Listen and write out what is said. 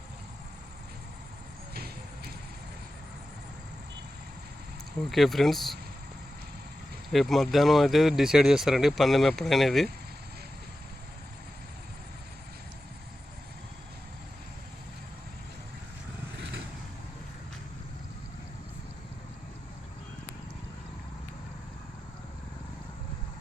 Okay friends, రేపు మధ్యాహ్నం అయితే డిసైడ్ చేస్తారండి పందెం ఎప్పుడనేది.